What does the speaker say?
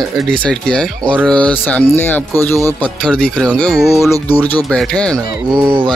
Decide किया है। और सामने आपको जो पत्थर दिख रहे होंगे, वो लोग दूर जो बैठे हैं ना, वो।